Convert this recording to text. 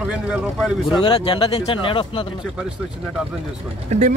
48,000 రూపాయలు గురుగారు జెండా దించండి, నీడ వస్తుంది. ఇచ్చే పరిస్థితి వచ్చిందంటే అర్థం చేసుకోండి.